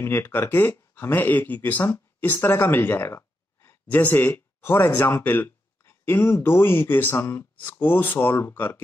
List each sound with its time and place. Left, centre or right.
0.0 s speech: left
3.8 s speech: left